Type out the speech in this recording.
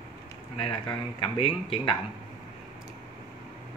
Đây là con cảm biến chuyển động.